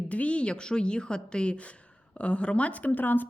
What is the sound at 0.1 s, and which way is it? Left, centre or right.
A woman's voice, left.